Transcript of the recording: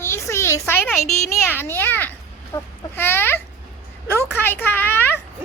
นี่สิไซส์ไหนดีเนี่ยอันเนี้ย ฮะ ลูกใครคะ?